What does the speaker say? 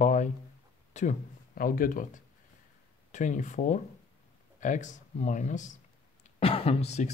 By 2. I'll get what? 24x minus 6.